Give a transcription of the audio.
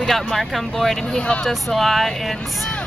We got Mark on board and he helped us a lot, and